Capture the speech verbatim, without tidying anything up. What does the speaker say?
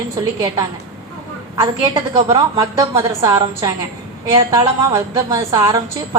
சொல்லி கேட்டாங்க. அது கேட்டதுக்கப்புறம் மக்தப் மதரசா ஆரம்பித்தாங்க. ஏறத்தாழமாக மக்தப் மதரசா ஆரம்பித்து.